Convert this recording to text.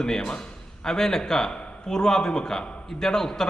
ನಿಯಮ. ಅವೇ ಲೆಕ್ಕ ಪೂರ್ವಾಭಿಮುಖ ಇದ್ದಡ ಉತ್ತರ.